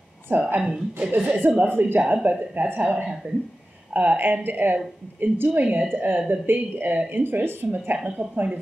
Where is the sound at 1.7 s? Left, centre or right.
Right.